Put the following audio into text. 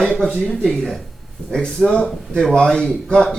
값이 1대 1에 x 대 y가.